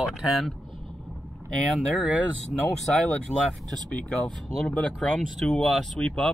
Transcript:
About 10, and there is no silage left to speak of. A little bit of crumbs to sweep up.